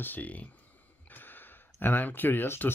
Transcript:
See. And I'm curious to